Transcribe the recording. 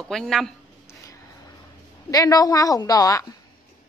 Quanh năm. Dendro hoa hồng đỏ ạ.